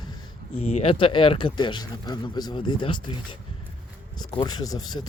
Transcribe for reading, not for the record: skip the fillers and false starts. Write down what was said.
І эта ерка теж, напевно, без води, да, стоїть. Скорше за все.